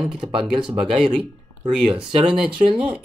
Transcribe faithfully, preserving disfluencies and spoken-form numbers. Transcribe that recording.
Kita panggil sebagai re- real. Secara naturalnya.